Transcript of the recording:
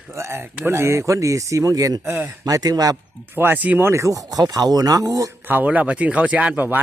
คนดี คนดี 4 โมงเย็น เออ หมายถึงว่า เพราะว่า 4 โมงนี่คือเขาเผาเนาะ ถูก เผาแล้วบัดนี้เขาสิอ่านประวัติ